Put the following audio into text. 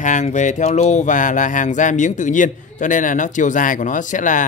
Hàng về theo lô và là hàng ra miếng tự nhiên, cho nên là nó chiều dài của nó sẽ là.